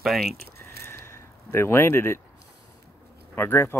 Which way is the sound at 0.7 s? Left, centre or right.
Left.